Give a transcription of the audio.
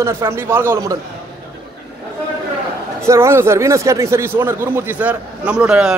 Owner family வாழ்க வளமுடன். Sir வணக்கம் sir. Venus catering service owner Gurumurthy sir. நம்மளோட.